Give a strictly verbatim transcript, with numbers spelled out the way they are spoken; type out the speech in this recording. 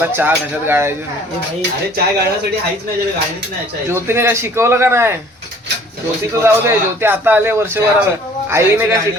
चहा कशात गाळायची? अरे, चाय गाळण्यासाठी हाईच नाही, ज्याला गाळणीच नाही चाय. ज्योतीने काय शिकवलं का नाही? ज्योतीचं जाऊ दे, ज्योती आता आले वर्षभरावर. आईने काय शिकवलं?